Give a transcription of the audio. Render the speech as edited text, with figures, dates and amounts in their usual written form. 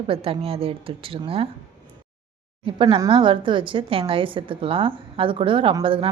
இப்போ தனியாக அதை எடுத்து வச்சுருங்க. இப்போ நம்ம வறுத்து வச்சு தேங்காயை சேர்த்துக்கலாம். அது கூட ஒரு 50 கிராம்.